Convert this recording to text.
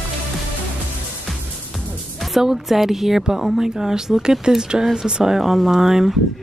So dead here, but oh my gosh, look at this dress. I saw it online.